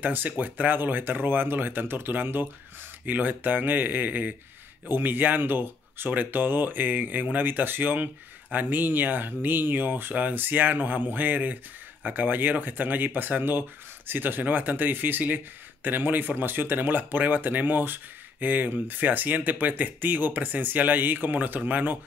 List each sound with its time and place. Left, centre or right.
0.0 s speech: right